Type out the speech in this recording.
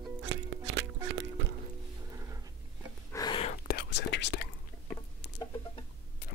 Sleep, sleep, sleep. That was interesting.